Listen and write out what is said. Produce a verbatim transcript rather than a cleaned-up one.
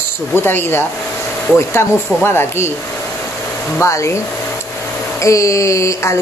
Su puta vida, o está muy fumada aquí, ¿vale? Eh,